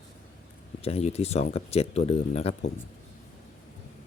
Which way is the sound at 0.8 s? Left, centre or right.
Left.